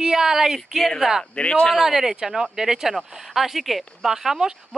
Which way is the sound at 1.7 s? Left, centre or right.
Centre.